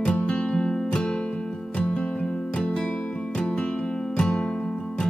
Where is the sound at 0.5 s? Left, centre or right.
Left.